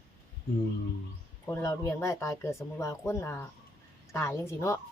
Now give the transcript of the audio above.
อืม คนเราเวียนว่ายตายเกิดสมมุติว่าคนตายจังซี่เนาะ